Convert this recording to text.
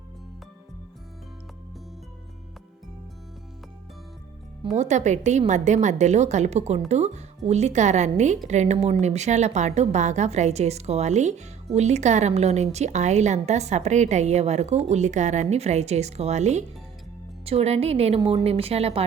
మూత పెట్టి మధ్య మధ్యలో కలుపుకుంటూ ఉల్లికారాన్ని 2-3 నిమిషాల పాటు బాగా ఫ్రై చేసుకోవాలి. ఉల్లికారంలో నుంచి ఆయిల్ అంతా సపరేట్ అయ్యే వరకు ఉల్లికారాన్ని ఫ్రై చేసుకోవాలి. చూడండి, నేను 3 నిమిషాల పాటు.